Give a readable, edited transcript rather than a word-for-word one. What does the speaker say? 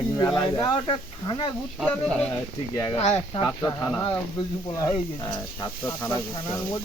মেলা যায়। 11টা থানা ঘুরতে হবে। হ্যাঁ, ঠিক, হ্যাঁ, 7টা থানা। আমার বেশি বলা হয়ে গেছে। হ্যাঁ, 7টা থানা ঘুরতে হবে। থানার মধ্যে।